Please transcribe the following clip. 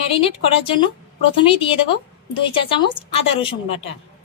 Marinate করার জন্য প্রথমেই দিয়ে দেবো 2 চা চামচ আদা রসুন বাটা।